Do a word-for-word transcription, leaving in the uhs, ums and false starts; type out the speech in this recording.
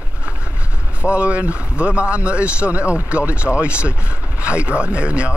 Following the man that is Sonny. Oh God, it's icy. Hate riding here in the ice.